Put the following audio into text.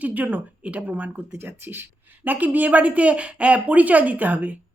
জন্য এটা প্রমাণ করতে চাচ্ছিস, নাকি বিয়েবাড়িতে পরিচয় দিতে হবে?